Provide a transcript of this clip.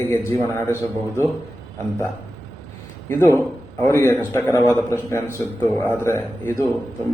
ಹೇಗೆ ಜೀವನ ನಡೆಸಬಹುದು ಅಂತ. ಇದು ಅವರಿಗೆ ಕಷ್ಟಕರವಾದ ಪ್ರಶ್ನೆ ಅನಿಸುತ್ತು. ಆದರೆ ಇದು ತುಂಬ.